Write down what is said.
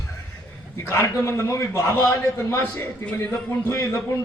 ती कार्ट म्हणलं, मम्मी, बाबा आले तर मासे. ती म्हणे, लपून ठेवी, लपून.